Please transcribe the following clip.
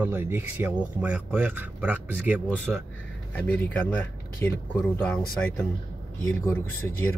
Лекция оқымай ақ қояйық, бірақ бізге осы Американы келіп көруді аңсайтын, ел көргісі, жер.